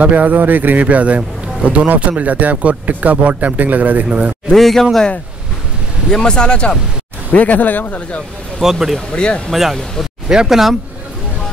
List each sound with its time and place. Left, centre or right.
0.0 s speech: right
4.5 s a man's voice: centre
6.2 s speech: centre
7.3 s speech: left
8.5 s speech: centre
9.1 s speech: left
9.5 s a man's voice: centre